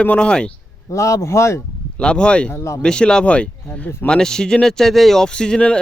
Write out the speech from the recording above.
মনে হয়? লাভ হয়। লাভ হয়? হ্যাঁ, লাভ। বেশি লাভ হয়? হ্যাঁ, বেশি। মানে সিজনের চাইতে এই অফ সিজনের।